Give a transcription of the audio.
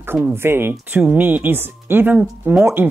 Convey to me is even more